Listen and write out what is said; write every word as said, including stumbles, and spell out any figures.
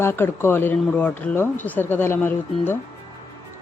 బాగా కడుక్కోవాలి రెండు మూడు వాటర్లో. చూసారు కదా ఎలా మరుగుతుందో.